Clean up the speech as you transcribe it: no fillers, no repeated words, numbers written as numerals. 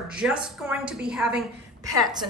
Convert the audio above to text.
Just going to be having pets.